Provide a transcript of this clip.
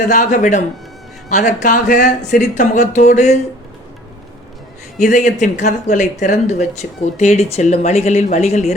விடும். அதற்காக சிரித்த முகத்தோடு இதயத்தின் கதவுகளை திறந்து வச்சுக்கோ. தேடிச் செல்லும் வழிகளில் வழிகள்.